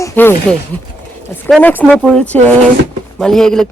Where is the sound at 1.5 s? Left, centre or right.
Centre.